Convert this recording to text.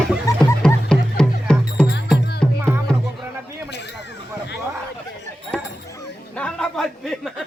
மாமனை கூப்பிடுறேன்னா பீமனை கூப்பிட்டு போறப்போ நானா பீமன்.